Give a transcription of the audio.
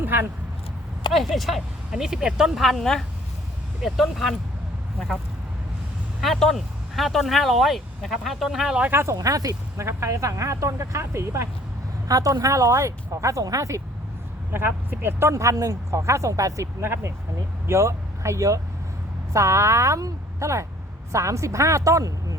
พัน เอ้ยไม่ใช่ อันนี้11ต้นพันนะ11ต้นพัน นะครับ5ต้น5ต้น500นะครับ5ต้น500ค่าส่ง50นะครับใครสั่ง5ต้นก็ค่าสีไป5ต้น500ขอค่าส่ง50นะครับ11ต้น1,000ขอค่าส่ง80นะครับเนี่ยอันนี้เยอะให้เยอะ3เท่าไหร่35ต้น